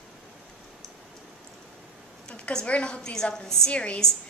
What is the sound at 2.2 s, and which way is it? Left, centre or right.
A woman's voice, centre.